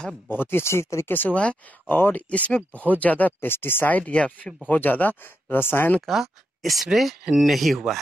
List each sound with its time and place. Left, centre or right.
0.3 s speech: left
1.1 s speech: left
2.2 s speech: left
3.3 s speech: left
3.8 s speech: left
4.6 s speech: left
6.0 s speech: centre